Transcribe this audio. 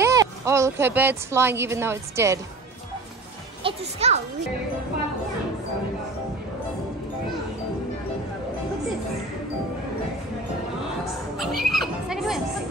Yeah. Oh, look, her bird's flying even though it's dead. It's a skull. What's this?